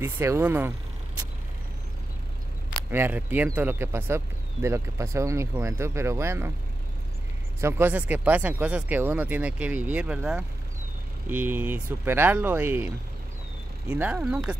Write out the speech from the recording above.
Dice uno, me arrepiento de lo que pasó en mi juventud, pero bueno, son cosas que pasan, cosas que uno tiene que vivir, ¿verdad? Y superarlo y nada, nunca es